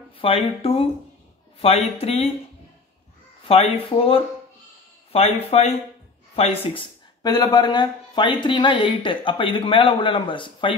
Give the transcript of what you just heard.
5 2 5 3 5 4 5 5 5 6. இப்போ இதில் பாருங்க, 5 3னா 8. அப்போ இதுக்கு மேலே உள்ள நம்பர்ஸ் 5.